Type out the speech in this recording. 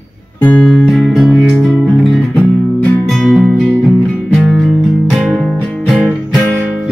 (no speech)